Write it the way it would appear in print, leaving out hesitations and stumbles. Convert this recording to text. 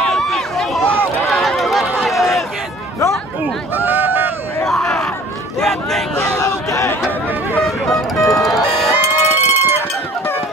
No.